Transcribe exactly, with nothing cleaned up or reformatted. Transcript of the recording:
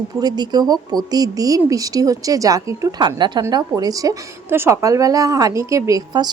দুপুরের দিকে হোক, প্রতিদিন বৃষ্টি হচ্ছে। যাক, একটু ঠান্ডা ঠান্ডাও পড়েছে। তো সকালবেলা হানিকে ব্রেকফাস্ট।